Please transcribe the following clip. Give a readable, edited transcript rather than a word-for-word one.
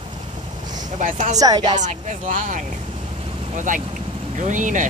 But I saw a little guy like this long. It was like greenish.